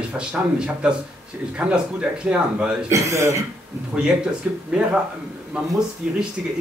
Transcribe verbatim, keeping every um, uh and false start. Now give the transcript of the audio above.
Verstanden. Ich habe das, ich, ich kann das gut erklären, weil ich finde, ein Projekt, es gibt mehrere, man muss die richtige